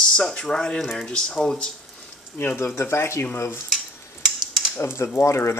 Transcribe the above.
Sucks right in there and just holds, you know, the vacuum of the water in